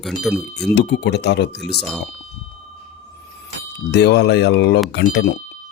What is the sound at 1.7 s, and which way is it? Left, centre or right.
Speech, centre.